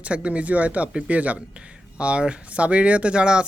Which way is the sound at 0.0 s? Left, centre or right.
Right.